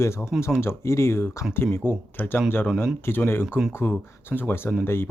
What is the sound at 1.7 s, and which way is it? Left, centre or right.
Speech, left.